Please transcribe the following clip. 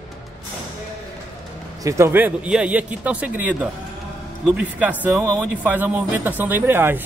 Vocês estão vendo? E aí aqui tá o segredo, ó. Lubrificação aonde faz a movimentação da embreagem.